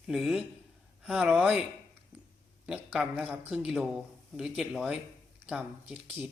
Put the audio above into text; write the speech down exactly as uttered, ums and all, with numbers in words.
หรือ ห้าร้อย กรัมนะครับ ครึ่งกิโล หรือ เจ็ดร้อย กรัม เจ็ดขีด